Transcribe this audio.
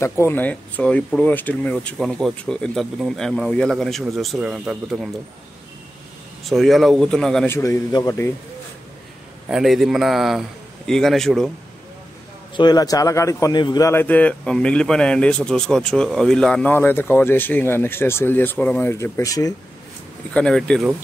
తక్కువ ఉన్నాయి. సో ఇప్పుడు కూడా స్టిల్ మీరు వచ్చి కొనుక్కోవచ్చు, ఎంత అద్భుతంగా ఉంది. అండ్ మన ఉయ్యాల గణేశుడు చూస్తారు కదా ఎంత అద్భుతంగా ఉందో. సో ఉయ్యాల ఊగుతున్న గణేశుడు ఇది ఒకటి. అండ్ ఇది మన ఈ గణేశుడు. సో ఇలా చాలా కాడికి కొన్ని విగ్రహాలు అయితే మిగిలిపోయినాయండి. సో చూసుకోవచ్చు, వీళ్ళు అన్న వాళ్ళు అయితే కవర్ చేసి ఇంకా next year sale చేసుకోవడం అని చెప్పేసి ఇక్కడనే పెట్టిర్రు.